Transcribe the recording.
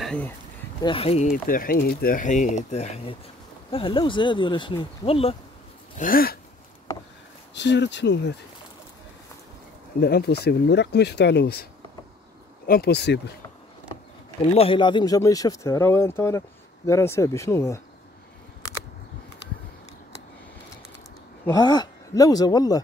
حيت حيت حيت حيت. اللوزة هذه ولا شنو؟ والله ها شجرة شنو هذه؟ لا impossible، الورق مش بتاع لوز، impossible والله العظيم jamais شفتها. راهو انت أنا دار نسابي شنو ها؟ لوزة والله.